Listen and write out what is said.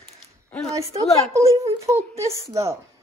And I still can't believe we pulled this, though.